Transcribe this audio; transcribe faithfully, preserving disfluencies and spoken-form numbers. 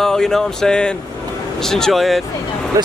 You know what I'm saying? Just enjoy it. Let's